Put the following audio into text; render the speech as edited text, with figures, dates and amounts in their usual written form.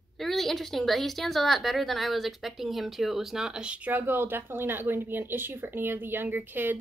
They're really interesting, but he stands a lot better than I was expecting him to. It was not a struggle, definitely not going to be an issue for any of the younger kids.